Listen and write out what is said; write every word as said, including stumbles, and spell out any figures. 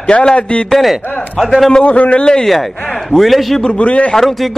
Gaalaa diiddane, haddana ma wuxuuna leeyahay wiilashii burburiyey xaruntii.